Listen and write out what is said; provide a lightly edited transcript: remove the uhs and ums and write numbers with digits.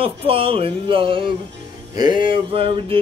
Fall in love. If I ever did.